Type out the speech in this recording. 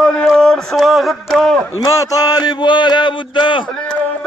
اليوم سوا غدا. المطالب ولا بد. اليوم.